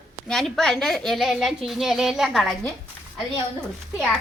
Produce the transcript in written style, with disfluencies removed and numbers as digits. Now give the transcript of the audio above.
ഞാനിപ്പോൾ അതിന്റെ ഇലയെല്ലാം ചീഞ്ഞ ഇലയെല്ലാം കളഞ്ഞ് അതിനെ ഒന്ന് വൃത്തിയാക്കി.